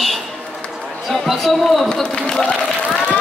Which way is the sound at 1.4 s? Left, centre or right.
Centre.